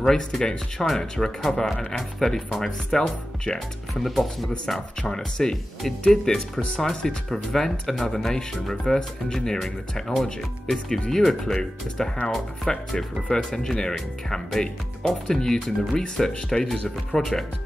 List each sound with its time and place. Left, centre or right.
0.0 s speech: centre
3.5 s speech: centre
10.2 s speech: centre